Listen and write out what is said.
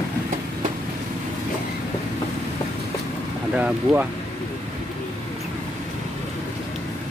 Ada buah.